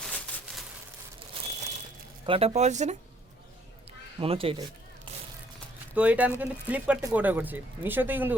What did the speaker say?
কালারটা পাওয়া যাচ্ছে না, মনে হচ্ছে এটাই। তো এটা আমি কিন্তু ফ্লিপকার্ট থেকে অর্ডার করছি, মিশোতেই কিন্তু।